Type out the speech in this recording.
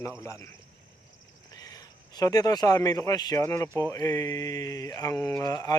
Na ulan. So dito sa aming lokasyon, ano po eh, ang